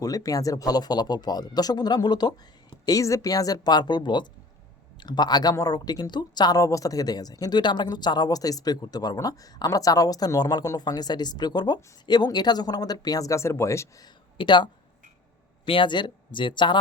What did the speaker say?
করলে পেঁয়াজের ভালো ফলাফল পাওয়া যাবে। দর্শক বন্ধুরা, মূলত এই যে পেঁয়াজের পার্পল ব্লচ বা আগামরা রোগটি কিন্তু চারা অবস্থা থেকে দেখা যায়, কিন্তু এটা আমরা কিন্তু চারা অবস্থায় স্প্রে করতে পারবো না। আমরা চারা অবস্থায় নর্মাল কোনো ফাঙ্গিসাইড স্প্রে করব এবং এটা যখন আমাদের পেঁয়াজ গাছের বয়স, এটা পেঁয়াজের যে চারা